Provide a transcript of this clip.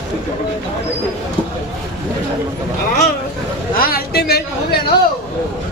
Ultimate.